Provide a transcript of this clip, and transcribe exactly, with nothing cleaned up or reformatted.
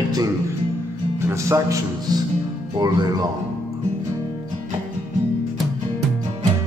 Transactions all day long.